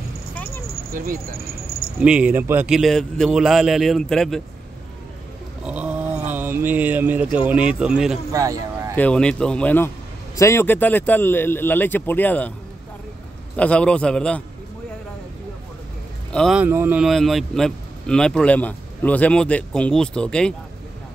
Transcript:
Permítame. Miren, pues aquí de volada le salieron tres. Oh, mira, mira qué bonito, mira. Vaya, vaya. Qué bonito. Bueno, señor, ¿qué tal está la leche poleada? Está rica. Está sabrosa, ¿verdad? Y muy agradecido por lo que... Ah, no hay problema. Lo hacemos con gusto, ¿ok?